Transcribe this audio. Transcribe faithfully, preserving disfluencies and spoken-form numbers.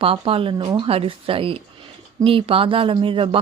పాపాలను హరిస్తాయి. నీ పాదాల మీద.